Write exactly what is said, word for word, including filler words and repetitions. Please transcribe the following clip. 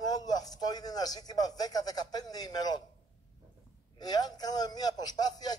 Όλο αυτό είναι ένα ζήτημα δέκα με δεκαπέντε ημερών. Εάν κάναμε μια προσπάθεια.